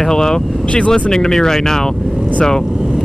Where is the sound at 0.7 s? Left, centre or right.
Left.